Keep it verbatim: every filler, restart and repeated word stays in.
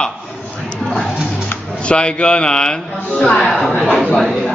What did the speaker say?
帅哥男。帅。